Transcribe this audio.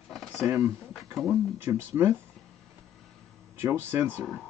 Sam Cohen, Jim Smith, Joe Senser.